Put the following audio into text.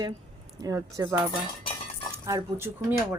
এ হচ্ছে বাবা, আর পুচু ঘুমিয়ে পড়ে।